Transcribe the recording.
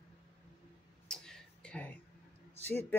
Okay. See it.